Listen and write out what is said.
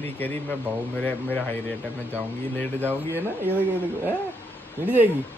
कह रही मैं भाऊ मेरे हाई रेट है, मैं जाऊंगी लेट जाऊंगी, है ना? ये देखो, लेट जाएगी।